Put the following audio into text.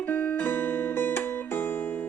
(no speech)